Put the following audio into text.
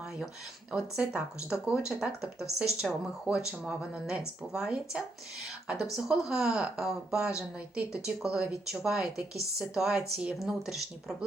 Оце також до коуча, так? Тобто все, що ми хочемо, а воно не збувається. А до психолога бажано йти тоді, коли ви відчуваєте якісь ситуації, внутрішні проблеми.